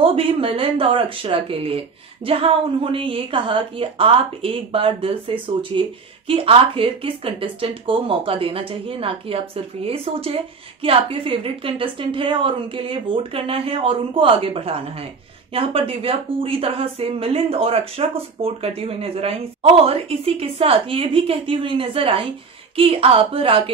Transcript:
वो भी मिलिंद और अक्षरा के लिए, जहां उन्होंने ये कहा कि आप एक बार दिल से सोचिए कि आखिर किस कंटेस्टेंट को मौका देना चाहिए, ना कि आप सिर्फ ये सोचें कि आपके फेवरेट कंटेस्टेंट है और उनके लिए वोट करना है और उनको आगे बढ़ाना है। यहाँ पर दिव्या पूरी तरह से मिलिंद और अक्षरा को सपोर्ट करती हुई नजर आई और इसी के साथ ये भी कहती हुई नजर आई कि आप राकेश।